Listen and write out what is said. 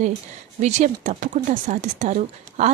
విజయం తప్పకుండా సాధిస్తారు.